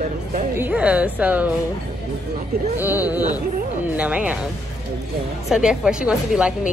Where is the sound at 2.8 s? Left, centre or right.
Centre.